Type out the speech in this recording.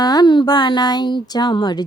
বানাই আমার।